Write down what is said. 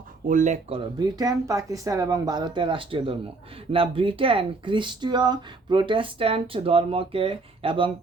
উল্লেখ করো। ব্রিটেন, পাকিস্তান এবং ভারতের রাষ্ট্রীয় ধর্ম। না, ব্রিটেন খ্রিস্টীয় প্রোটেস্ট্যান্ট ধর্মকে এবং